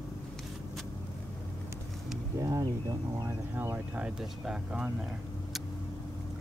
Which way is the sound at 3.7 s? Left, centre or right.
Right.